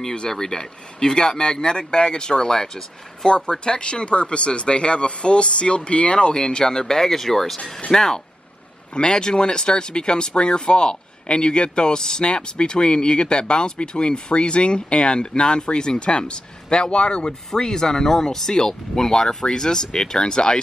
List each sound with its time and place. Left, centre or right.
0.3 s speech: left
3.3 s speech: left
6.1 s speech: left
8.9 s speech: left
17.3 s speech: centre